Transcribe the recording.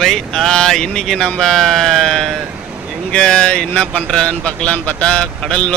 இன்றைக்கி நம்ம எங்கே என்ன பண்ணுறதுன்னு பார்க்கலான்னு பார்த்தா.